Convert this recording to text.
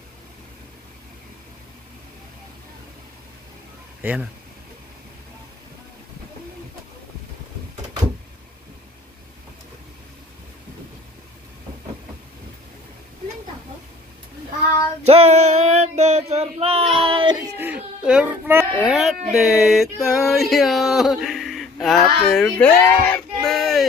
Ayan na. Birthday surprise! Surprise! Birthday to you! Happy birthday!